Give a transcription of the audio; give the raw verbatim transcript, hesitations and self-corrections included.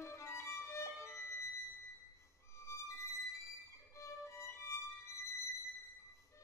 (no speech)